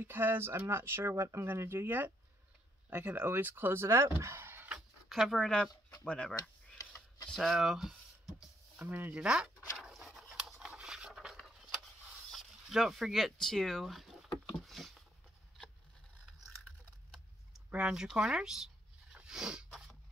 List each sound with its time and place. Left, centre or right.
0.0 s speech: right
1.1 s speech: right
1.5 s speech: right
4.2 s a sound: right
4.7 s a sound: centre
6.0 s speech: centre
7.3 s speech: centre
8.7 s speech: right
9.2 s speech: centre
9.8 s zipper: centre
10.6 s a sound: centre
17.7 s speech: centre
19.1 s a sound: centre